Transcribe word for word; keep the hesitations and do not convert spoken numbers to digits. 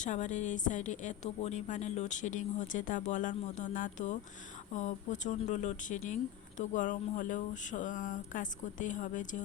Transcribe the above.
সাভারের এই সাইডে এত পরিমাণে লোডশেডিং হচ্ছে তা বলার মতো না। তো প্রচণ্ড লোডশেডিং, তো গরম হলেও কাজ করতেই হবে। যেহেতু।